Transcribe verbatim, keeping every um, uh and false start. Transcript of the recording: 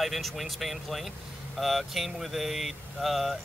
Inch wingspan plane. Uh, came with a uh,